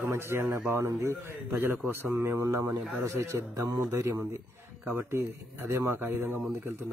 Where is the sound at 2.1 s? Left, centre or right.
Right.